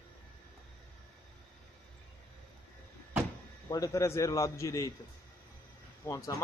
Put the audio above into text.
Porta traseira lado direito, pontos